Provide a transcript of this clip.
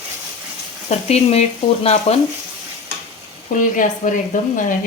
तर 3 मिनिट पूर्ण आपण फुल गॅसवर एकदम.